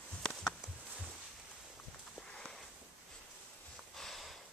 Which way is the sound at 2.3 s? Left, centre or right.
Centre.